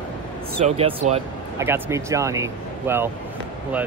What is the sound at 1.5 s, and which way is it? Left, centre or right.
Speech, centre.